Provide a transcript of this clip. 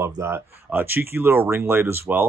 Love that. Cheeky little ring light as well.